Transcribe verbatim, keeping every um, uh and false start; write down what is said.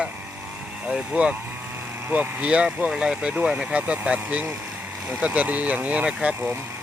ไอ้พวก พวกเพี้ยพวกอะไรไปด้วยนะครับ ถ้าตัดทิ้งมันก็จะดีอย่างนี้นะครับผม